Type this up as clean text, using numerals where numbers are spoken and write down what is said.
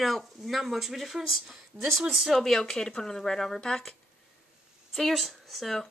Not much of a difference. This would still be okay to put on the red Armorpack figures, so.